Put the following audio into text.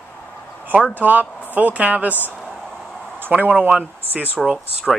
Hardtop, full canvas, 2101 Sea Swirl Strike.